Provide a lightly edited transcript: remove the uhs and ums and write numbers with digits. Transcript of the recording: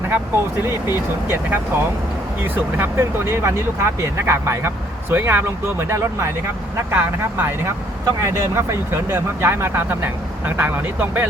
นะครับ Gold Series ปี 07 นะครับของ อีซูซุนะครับซึ่งตัวนี้วันนี้ลูกค้าเปลี่ยนหน้ากากใหม่ครับสวยงามลงตัวเหมือนได้รถใหม่เลยครับหน้ากากนะครับใหม่นะครับช่องแอร์เดิมครับไฟฉุกเฉินเดิมครับย้ายมาตามตำแหน่งต่างๆ เหล่านี้ตรงเป๊ะ.